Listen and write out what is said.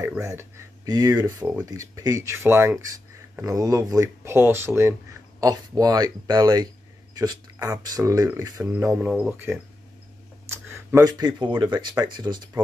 Red, beautiful with these peach flanks and a lovely porcelain off-white belly. Just absolutely phenomenal looking. Most people would have expected us to probably